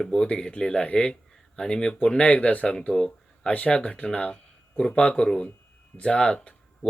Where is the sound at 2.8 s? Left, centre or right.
Centre.